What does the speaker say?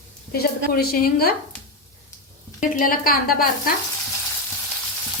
त्याच्यात थोडीशी हिंग, घेतलेला कांदा बारका.